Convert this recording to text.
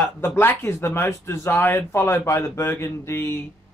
The black is the most desired, followed by the burgundy.